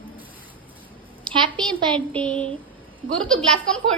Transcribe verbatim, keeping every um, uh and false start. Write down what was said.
Happy birthday. गुरु, तू glass कोण फोड?